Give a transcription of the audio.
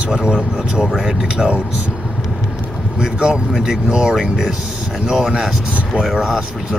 What's overhead, the clouds. We've government ignoring this, and no one asks why our hospitals are.